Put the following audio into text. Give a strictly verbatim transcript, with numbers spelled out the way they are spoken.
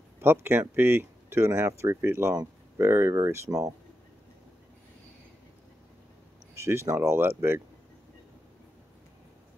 Pup can't be two and a half, three feet long. Very, very small. She's not all that big.